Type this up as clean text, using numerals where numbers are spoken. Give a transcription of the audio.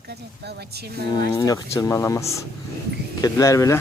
Dikkat et baba, çırmalar. Yok, çırmalamaz. Kediler bile.